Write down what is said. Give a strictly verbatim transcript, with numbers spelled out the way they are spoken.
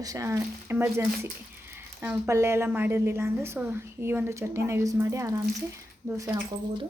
Emergency ಪಲ್ಯ ಎಲ್ಲ ಮಾಡಿರಲಿಲ್ಲ ಅಂದರೆ, ಸೊ ಈ ಒಂದು ಚಟ್ನಿನ ಯೂಸ್ ಮಾಡಿ ಆರಾಮ್ಸೆ ದೋಸೆ ಹಾಕ್ಕೋಬೋದು.